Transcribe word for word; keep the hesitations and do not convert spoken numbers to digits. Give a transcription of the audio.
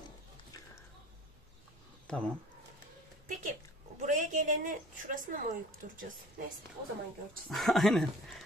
Tamam. Peki buraya geleni şurasını mı uyutturacağız? Neyse, o zaman göreceğiz. Aynen.